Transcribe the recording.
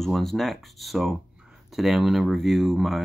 One's next. So today I'm going to review my